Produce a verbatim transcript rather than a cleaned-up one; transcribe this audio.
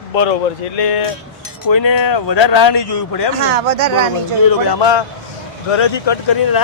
બરોબર છે, એટલે કોઈને વધારે રાહ નહીં જોવી પડે એમ ને? હા, વધારે રાહ નહીં બરોબર. જોઈ લો ભાઈ, જોવી પડે. આમાં ઘરેથી કટ કરીને.